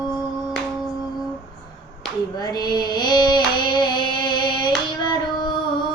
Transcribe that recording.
ಇವರೇ ಇವರು.